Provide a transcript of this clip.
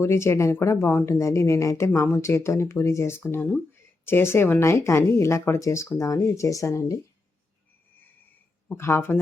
పూరీ చేయడానికి కూడా బాగుంటుందండి. నేనైతే మామూలు చేతితోనే పూరీ చేసుకున్నాను. చేసే ఉన్నాయి కానీ ఇలా కూడా చేసుకుందామని చేశానండి. ఒక హాఫ్ అన్.